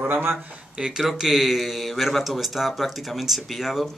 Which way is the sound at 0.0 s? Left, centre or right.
Right.